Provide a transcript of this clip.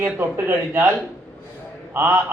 തൊട്ട് കഴിഞ്ഞാൽ ആ